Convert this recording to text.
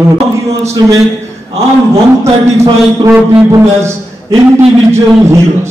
He wants to make all 135 crore people as individual heroes.